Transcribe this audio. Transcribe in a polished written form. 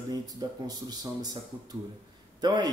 Dentro da construção dessa cultura. Então é